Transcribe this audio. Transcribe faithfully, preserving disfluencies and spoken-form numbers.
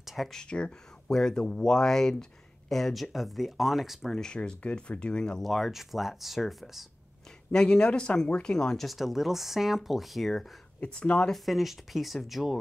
Texture, where the wide edge of the onyx burnisher is good for doing a large flat surface. Now you notice I'm working on just a little sample here. It's not a finished piece of jewelry.